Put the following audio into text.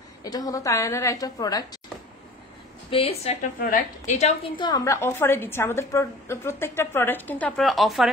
এটা হলো তায়ানার একটা প্রোডাক্ট, বেস্ট একটা প্রোডাক্ট। এটাও কিন্তু আমরা অফারে দিচ্ছি। আমাদের প্রত্যেকটা প্রোডাক্ট কিন্তু আপনারা অফারে।